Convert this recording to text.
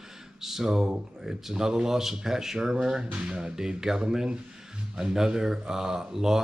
So it's another loss for Pat Shurmur and Dave Gettleman. Another loss.